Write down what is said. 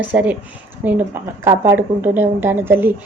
సరే నేను కాపాడుకుంటూనే ఉంటాను తల్లి.